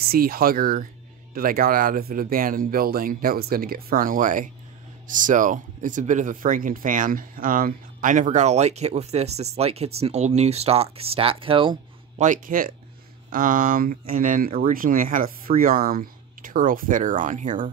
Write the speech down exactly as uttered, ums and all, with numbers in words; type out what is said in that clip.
C hugger that I got out of an abandoned building that was going to get thrown away. So it's a bit of a Frankenfan. Um, I never got a light kit with this. This light kit's an old new stock Statco light kit. Um, and then originally I had a free arm turtle fitter on here.